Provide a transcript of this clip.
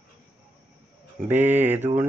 बेदुनी.